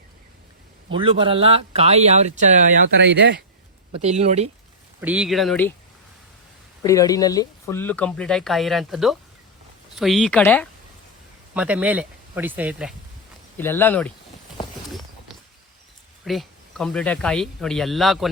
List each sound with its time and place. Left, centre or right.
0.9 s speech: centre; by 3.4 s right
3.9 s speech: centre
4.9 s speech: centre
6.8 s speech: centre
13.6 s speech: centre
16.2 s speech: centre